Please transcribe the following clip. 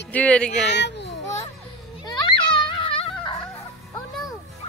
Do it again. Oh no.